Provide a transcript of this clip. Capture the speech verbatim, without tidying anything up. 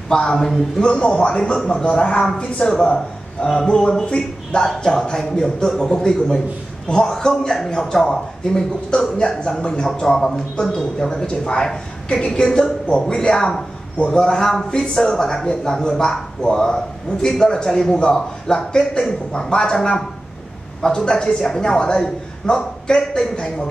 Và mình ngưỡng mộ họ đến mức mà Graham Fisher và uh, Warren Buffett đã trở thành biểu tượng của công ty của mình. Họ không nhận mình học trò thì mình cũng tự nhận rằng mình học trò và mình tuân thủ theo các cái trường phái. Cái, cái kiến thức của William, của Graham Fisher và đặc biệt là người bạn của Buffett đó là Charlie Munger là kết tinh của khoảng ba trăm năm. Và chúng ta chia sẻ với nhau ở đây, nó kết tinh thành một.